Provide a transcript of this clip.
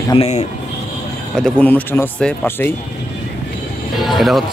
এখানে হয়তো কোন অনুষ্ঠান হচ্ছে পাশেই। এটা হচ্ছে।